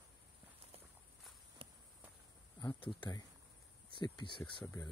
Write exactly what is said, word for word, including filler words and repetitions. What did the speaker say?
A tutaj cypisek sobie.